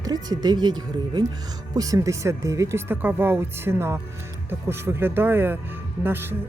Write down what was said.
39 гривень, по 79, ось така вау ціна. Також виглядає наш.